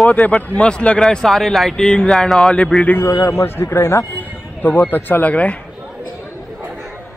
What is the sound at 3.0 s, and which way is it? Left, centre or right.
A man's voice, left.